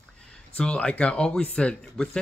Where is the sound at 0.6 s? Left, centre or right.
Centre.